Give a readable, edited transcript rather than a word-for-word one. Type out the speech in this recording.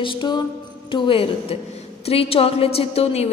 ಎಷ್ಟು? ಟೂವೇ ಇರುತ್ತೆ. Three chocolates ಇತ್ತು, ನೀವು.